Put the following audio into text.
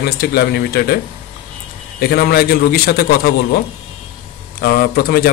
Diagnostic lab লিমিটেডে। এখানে আমরা একজন রোগীর সাথে কথা বলবো। প্রথমে।